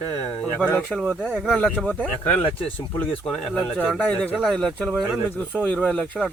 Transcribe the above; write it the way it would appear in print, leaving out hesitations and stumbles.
ఒక 10 లక్షలు పోతే, ఎకరాలు లక్ష పోతే? ఎకరాలు లక్ష సింపుల్గా వేసుకుని ఎకరాలు లక్ష అంటే 5 ఎకరాలు 5 లక్షలు పోయినా మీకు సో 20 లక్షలు.